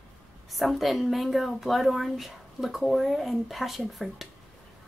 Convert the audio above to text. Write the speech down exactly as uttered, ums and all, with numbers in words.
Something mango, blood orange liqueur, and passion fruit.